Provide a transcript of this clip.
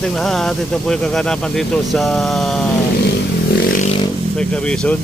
Lahat, ito po yung kaganapan dito sa Cabezon.